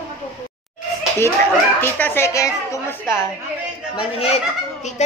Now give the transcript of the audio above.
Tita Seconds, kumusta? Manhid. Tita.